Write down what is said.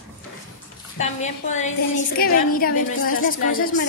También podréis Tenéis que venir a ver todas las cosas.